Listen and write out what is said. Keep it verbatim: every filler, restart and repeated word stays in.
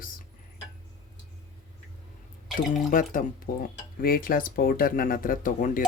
ತುಂಬ ತಂಪು. Weight loss powder ನನ್ನ ಹತ್ರ ತೊಗೊಂಡಿರೋ.